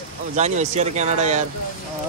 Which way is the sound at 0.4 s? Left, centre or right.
Right.